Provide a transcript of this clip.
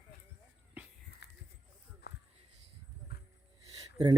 రెండు.